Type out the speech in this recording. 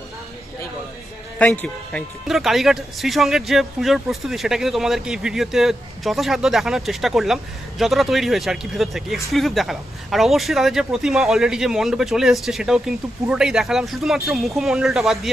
এটাই বলার। Thank you, thank you. বন্ধুরা, কালীঘাট শ্রীসংঘের যে পুজোর প্রস্তুতি সেটা কিন্তু তোমাদেরকে এই ভিডিওতে যথাসাধ্য দেখানোর চেষ্টা করলাম, যতটা তৈরি হয়েছে আর কি, ভেতর থেকে এক্সক্লুসিভ দেখালাম। আর অবশ্যই তাদের যে প্রতিমা অলরেডি যে মণ্ডপে চলে এসেছে সেটাও কিন্তু পুরোটাই দেখালাম, শুধুমাত্র মুখমণ্ডলটা বাদ দিয়ে।